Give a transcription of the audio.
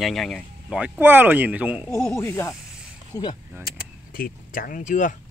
Nhanh nhanh nhanh. Đói quá rồi nhìn thấy chúng. Ui da. Ui da. Đấy. Thịt trắng chưa?